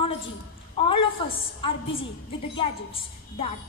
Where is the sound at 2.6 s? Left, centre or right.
Centre.